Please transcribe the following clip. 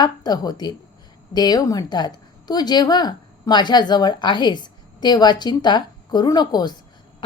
प्राप्त होतील. देव म्हणतात, तू जेव्हा माझ्याजवळ आहेस तेव्हा चिंता करू नकोस.